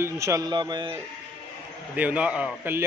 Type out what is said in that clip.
इंशाअल्लाह मैं देवना कल्याण।